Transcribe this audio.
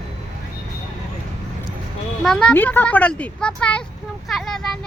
Mamma. नीट खा, पडल ती. पप्पा आईस्क्रीम खायला.